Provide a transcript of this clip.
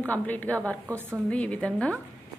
కంప్లీట్గా వర్క్ వస్తుంది ఈ విధంగా.